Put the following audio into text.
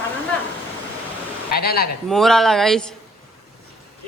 काय नाही लागत. मोर आला गाईस.